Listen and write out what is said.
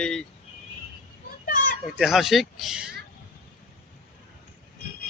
এই ঐতিহাসিক।